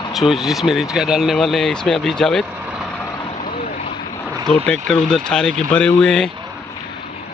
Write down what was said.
जो जिसमें रिजका डालने वाले हैं इसमें अभी जावेद। दो ट्रैक्टर उधर चारे के भरे हुए हैं।